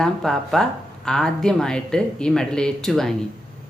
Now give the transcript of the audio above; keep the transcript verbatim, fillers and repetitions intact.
പാപ്പ ആദ്യമായിട്ട് ഈ മെഡൽ ഏറ്റുവാങ്ങി.